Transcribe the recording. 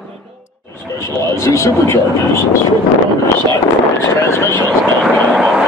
Specialize in superchargers, stroker motors, high-performance transmissions, and